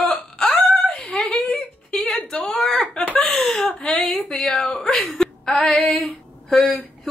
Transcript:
Oh, hey, Theodore! Hey, Theo. Who?